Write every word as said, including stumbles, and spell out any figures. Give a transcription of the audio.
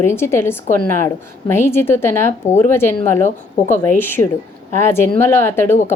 గురించి తెలుసుకొన్నాడు. మహీజిత్తు తన పూర్వజన్మలో ఒక వైశ్యుడు. ఆ జన్మలో అతడు ఒక.